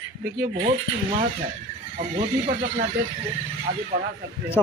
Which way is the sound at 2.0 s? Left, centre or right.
Right.